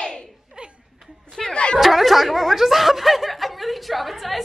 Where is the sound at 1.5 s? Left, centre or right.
Left.